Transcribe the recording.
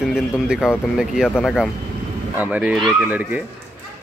3 दिन तुम दिखाओ, तुमने किया था ना काम. हमारे एरिया के लड़के.